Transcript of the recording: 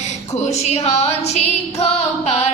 খুশি হন শিক্ষক।